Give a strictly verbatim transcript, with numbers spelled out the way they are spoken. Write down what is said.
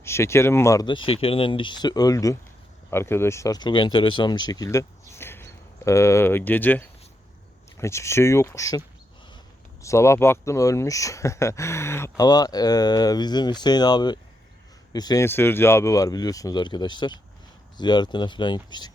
Şekerim vardı. Şekerin dişisi öldü. Arkadaşlar, çok enteresan bir şekilde. Ee, gece hiçbir şey yok kuşun. Sabah baktım ölmüş. Ama e, bizim Hüseyin abi, Hüseyin Sığırcı abi var biliyorsunuz arkadaşlar. Ziyaretine falan gitmiştik.